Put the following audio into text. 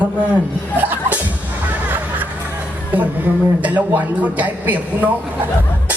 ผ้าม่าน เห็นผ้าม่าน แต่ละวันเข้าใจเปรียบกูเนาะ